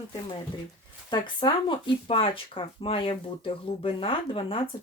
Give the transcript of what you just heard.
Так само і пачка має бути глибина 12.